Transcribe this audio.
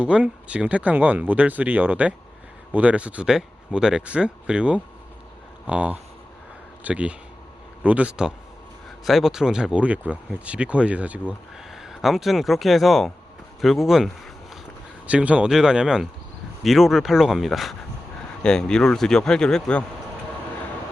결국은 지금 택한 건 모델 3 여러 대, 모델 S 2대, 모델 X, 그리고 저기 로드스터, 사이버트럭은 잘 모르겠고요. 집이 커야지 사지 그거. 아무튼 그렇게 해서 결국은 지금 전 어딜 가냐면 니로를 팔러 갑니다. 예, 니로를 드디어 팔기로 했고요.